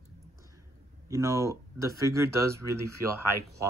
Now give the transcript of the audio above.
You know, the figure does really feel high quality.